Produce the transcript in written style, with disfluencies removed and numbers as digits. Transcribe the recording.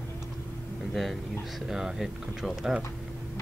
And then you hit Control F.